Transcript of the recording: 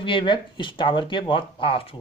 ये व्यक्ति इस टावर के बहुत पास हो।